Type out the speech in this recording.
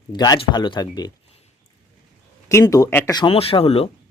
গাছ ভালো থাকবে। কিন্তু একটা সমস্যা হলো,